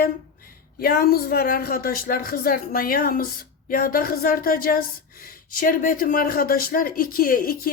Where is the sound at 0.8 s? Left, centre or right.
Left.